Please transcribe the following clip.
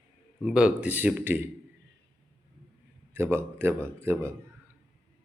बघ ती शिफ्टी, ते बघ, ते बघ, ते बघ.